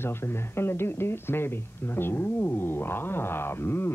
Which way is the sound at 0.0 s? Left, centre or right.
Left.